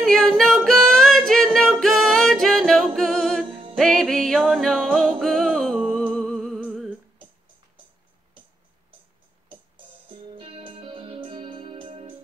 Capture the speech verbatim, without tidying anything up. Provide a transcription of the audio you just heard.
You're no good, you're no good, you're no good. Baby, you're no good.